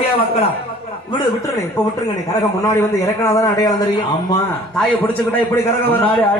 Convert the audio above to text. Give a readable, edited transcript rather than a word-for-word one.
மக்களா விட்டுருங்க, இப்ப விட்டுருங்க. கரகம் முன்னாடி வந்து இறக்கினாதானே அடையாளம் தெரியும். ஆமா, தாயை பிடிச்சுக்கிட்டா இப்படி கரகம் வரும். முன்னாடி.